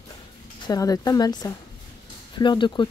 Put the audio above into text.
Ça a l'air d'être pas mal ça. Fleur de coton.